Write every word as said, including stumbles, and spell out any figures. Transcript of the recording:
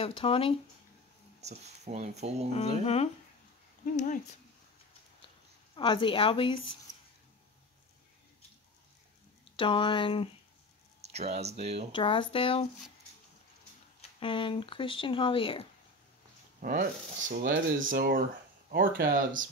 Ohtani. It's a one of them full ones there. Mm-hmm. Mm, nice. Ozzie Albies. Don Drysdale. Drysdale. And Christian Javier. All right, so that is our archives.